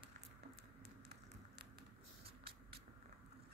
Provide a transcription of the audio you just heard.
(no speech)